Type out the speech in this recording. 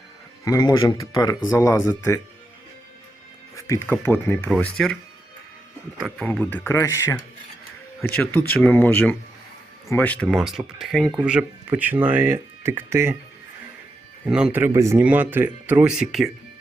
Ми можемо тепер залазити в підкапотний простір. Так вам буде краще. Хоча тут ще ми можемо, бачите, масло потихеньку вже починає текти. І нам треба знімати тросики.